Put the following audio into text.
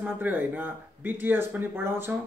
मात्रै होइन, BTS पनि पढाउँछौँ।